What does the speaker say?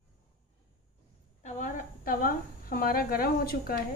तवा हमारा गर्म हो चुका है।